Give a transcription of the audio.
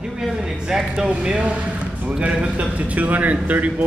Here we have an X-Acto mill, and we got it hooked up to 230 volt.